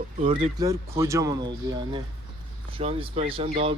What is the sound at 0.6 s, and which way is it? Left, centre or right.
Speech, centre.